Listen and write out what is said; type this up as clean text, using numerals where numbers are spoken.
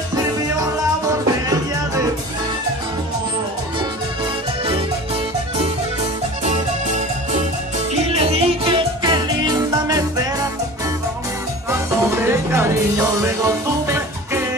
Sirvió la botella de vino. Y le dije que linda me espera tu de cariño. Luego supe que